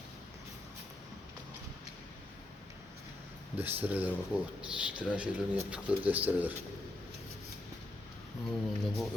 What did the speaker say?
Destereler bak, o tren şeylerini yaptıkları destereler. Allah Allah, bu.